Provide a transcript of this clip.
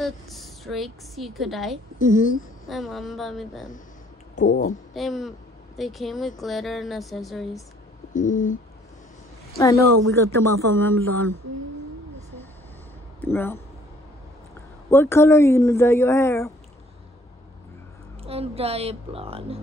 The streaks you could dye. Mm-hmm. My mom bought me them. Cool. They came with glitter and accessories. Mm. I know, we got them off of Amazon. Yeah. What color are you gonna dye your hair? And dye it blonde.